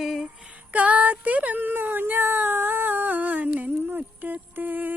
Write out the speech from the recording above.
കാത്തിരുന്നു ഞാൻ എൻ മുറ്റത്ത്.